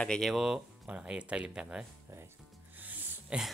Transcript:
Que llevo... Bueno, ahí estoy limpiando, ¿eh?